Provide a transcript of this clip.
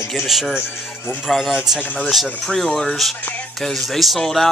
Get a shirt. We're probably gonna take another set of pre-orders because they sold out.